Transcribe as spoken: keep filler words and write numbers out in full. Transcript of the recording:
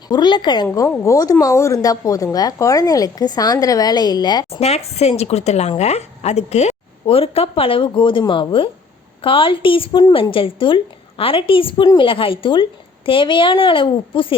உருளைக்கிழங்கும் கோதுமாவும் இருந்தால் போதுங்க. குழந்தைங்களுக்கு சாயந்தர வேலையில் ஸ்நாக்ஸ் செஞ்சு கொடுத்துடலாங்க. அதுக்கு ஒரு கப் அளவு கோதுமாவு, கால் டீஸ்பூன் மஞ்சள் தூள், அரை டீஸ்பூன் மிளகாய் தூள், தேவையான அளவு உப்பு.